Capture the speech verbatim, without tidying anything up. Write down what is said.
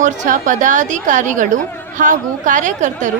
ಮೋರ್ಚಾ ಪದಾಧಿಕಾರಿಗಳು ಹಾಗೂ ಕಾರ್ಯಕರ್ತರು.